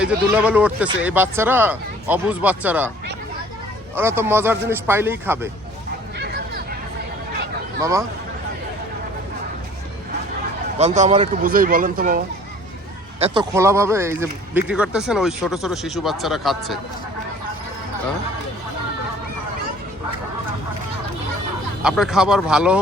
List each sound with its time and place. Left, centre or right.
0.0 s speech: centre
3.9 s a man's voice: centre
6.1 s a sound: right
7.8 s speech: centre
10.8 s speech: right; by 16.7 s centre
21.8 s speech: centre